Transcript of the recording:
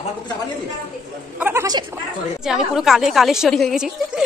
যে আমি পুরো কালেশ্বরী হয়ে গেছি।